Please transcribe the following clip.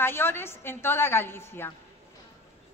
Maiores en toda Galicia.